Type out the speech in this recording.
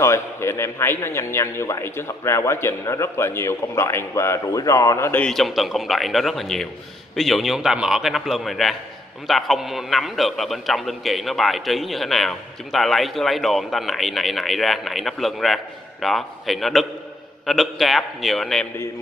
Thôi thì anh em thấy nó nhanh nhanh như vậy chứ thật ra quá trình nó rất là nhiều công đoạn và rủi ro nó đi trong từng công đoạn đó rất là nhiều. Ví dụ như chúng ta mở cái nắp lưng này ra, chúng ta không nắm được là bên trong linh kiện nó bài trí như thế nào, chúng ta cứ lấy đồ chúng ta nạy nạy nạy ra, nạy nắp lưng ra đó thì nó đứt cáp. Nhiều anh em đi.